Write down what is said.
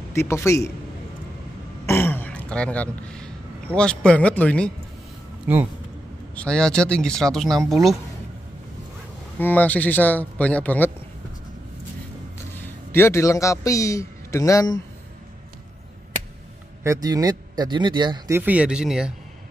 Tipe V. Keren kan? Luas banget loh ini. Nuh, saya aja tinggi 160, masih sisa banyak banget. Dia dilengkapi dengan head unit ya, TV ya di sini ya.